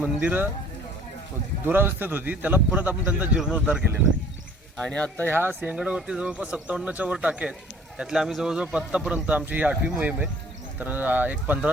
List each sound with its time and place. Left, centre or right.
0.0 s speech: right
1.6 s speech: right
4.8 s speech: centre
5.3 s speech: right
5.6 s speech: centre
7.9 s speech: centre; by 11.7 s right